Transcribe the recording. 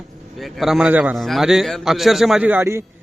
प्रमाणाच्या बाहेर. माझे अक्षरशः माझी गाडी.